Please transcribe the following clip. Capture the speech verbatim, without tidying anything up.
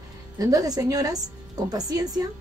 Entonces, señoras, con paciencia.